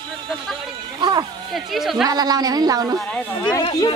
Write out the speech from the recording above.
माला लाउने पनि लाउनु।